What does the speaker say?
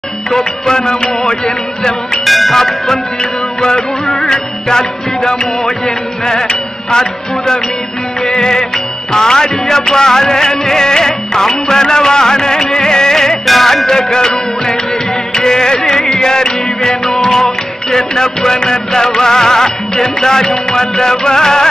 சொப்பனமோ என்றன் அப்பன் திருவருள் கற்பிதமோ என்ன அற்புதம் இதுவே. ஆடிய பாலனே அம்பலவாணனே காந்த கருணையை ஏழை அறிவேனோ. என்னப்பன் அல்லவா எந்தாயும் அல்லவா.